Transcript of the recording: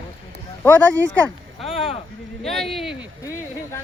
हो दाजी, हीच का?